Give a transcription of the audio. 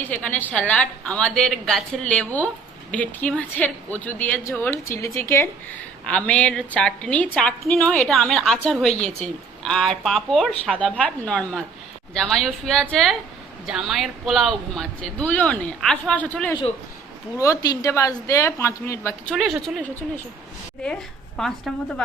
সেখানে স্যালাড, আমাদের গাছের লেবু, ভেটকি মাছের কচু দিয়ে ঝোল, চিলি চিকেন, আমের চাটনি, চাটনি নয় এটা আমের আচার হয়ে গিয়েছে, আর পাঁপড়, সাদা ভাত, নর্মাল। জামাইও শুয়ে আছে, জামাইয়ের পোলাও ঘুমাচ্ছে, দুজনে। আসো আসো, চলে এসো। পুরো 3টে বাজতে 5 মিনিট বাকি, চলে এসো চলে এসো চলে এসো। 5টার মতো।